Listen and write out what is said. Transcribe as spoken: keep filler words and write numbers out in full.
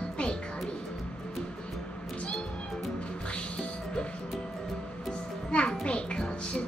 贝壳里，让贝壳吃。